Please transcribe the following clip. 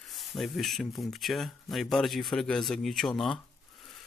W najwyższym punkcie. Najbardziej felga jest zagnieciona.